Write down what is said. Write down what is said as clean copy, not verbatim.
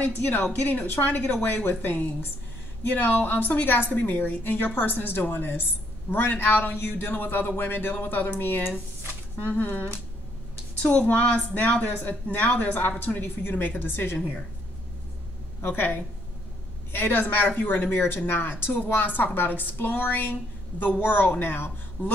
You know, trying to get away with things. You know, some of you guys could be married and your person is doing this. Running out on you, dealing with other women, dealing with other men. Two of Wands, now there's an opportunity for you to make a decision here. Okay. It doesn't matter if you were in a marriage or not. Two of Wands talk about exploring the world now.